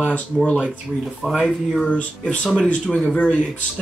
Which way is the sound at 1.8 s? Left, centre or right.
Left.